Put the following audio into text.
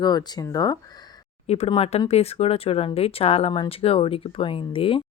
వచ్చిందో. ఇప్పుడు mutton piece కూడా చూడండి, చాలా మంచిగా ఉడికిపోయింది.